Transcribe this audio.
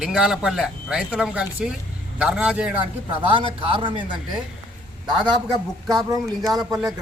లింగాలపల్లె రైతులం కలిసి ధర్నా చేయడానికి ప్రధాన కారణం ఏంటంటే, దాదాపుగా బుక్కాపురం లింగాలపల్లె